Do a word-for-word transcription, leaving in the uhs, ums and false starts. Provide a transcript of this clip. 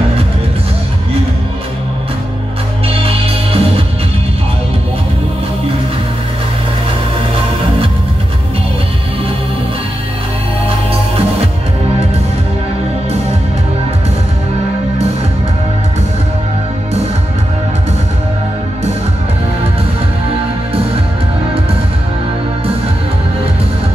It's you. I wanna keep.